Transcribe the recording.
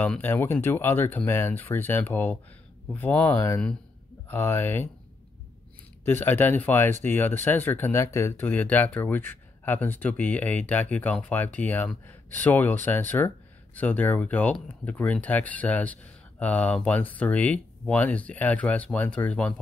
And we can do other commands. For example, 1I. This identifies the sensor connected to the adapter, which happens to be a Decagon 5TM soil sensor. So there we go. The green text says 13. 1 is the address, 13 is 1.